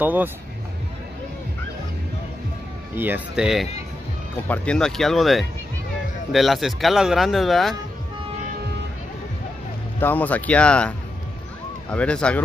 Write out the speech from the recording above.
Todos. Y compartiendo aquí algo de las escalas grandes, ¿verdad? Estábamos aquí a ver esa grúa.